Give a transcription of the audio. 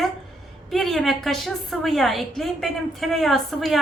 Bir yemek kaşığı sıvı yağ ekleyin. Benim tereyağı sıvı yağ.